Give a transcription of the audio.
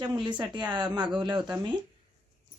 मुलीसाठी मागवला होता मी.